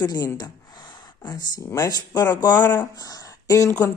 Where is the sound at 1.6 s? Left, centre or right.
Left.